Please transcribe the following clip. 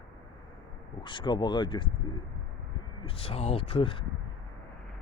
O qabağa getdi. 3 6.